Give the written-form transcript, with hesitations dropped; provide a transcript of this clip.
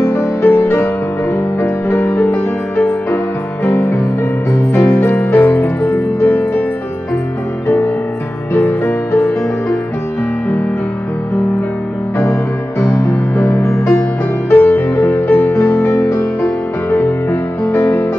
(no speech)